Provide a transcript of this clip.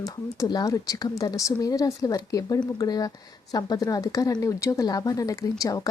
తులా, వృశ్చికం, ధనుస్సు, మీనరాశుల వారికి ఎబ్బడి ముగ్గుడుగా సంపదను, అధికారాన్ని, ఉద్యోగ లాభాన్ని అనుగ్రహించే అవకాశం.